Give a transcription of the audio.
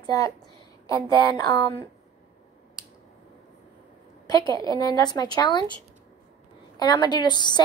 That, and then pick it, and then that's my challenge. And I'm gonna do the same.